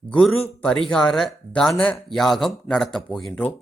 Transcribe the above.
குரு பரிகார தன யாகம் நடத்தப் போகின்றோம்.